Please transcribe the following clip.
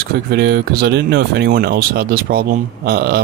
Quick video because I didn't know if anyone else had this problem. I